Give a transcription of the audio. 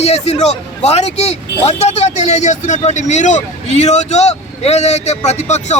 చేసిండ్రో వారికి మద్దతుగా తెలియజేస్తున్నటువంటి మీరు ఈరోజు ఏదైతే ప్రతిపక్ష